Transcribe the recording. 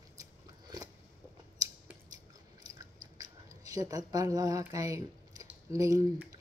Shout out para kay Lane.